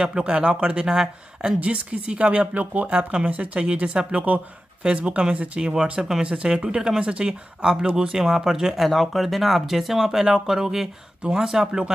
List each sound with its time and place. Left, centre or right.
0.0 s speech: right
1.6 s speech: right
8.8 s speech: centre